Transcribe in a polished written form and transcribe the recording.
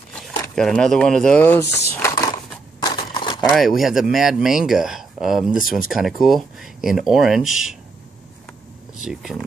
Got another one of those. All right, we have the Mad Manga. This one's kind of cool in orange, as you can